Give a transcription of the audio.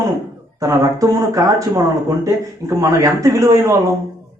తన రక్తమును కార్చి మనం అనుకుంటే ఇంకా మనం ఎంత విలువైన వాళ్ళం.